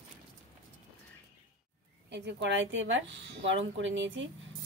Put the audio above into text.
এই যে কড়াইতে এবার গরম করে নিয়েছি।